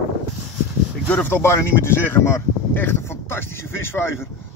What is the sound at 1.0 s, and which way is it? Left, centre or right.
Speech, left.